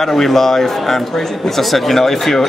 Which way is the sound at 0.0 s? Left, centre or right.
Centre.